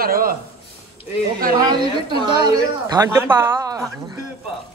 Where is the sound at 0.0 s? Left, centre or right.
Right.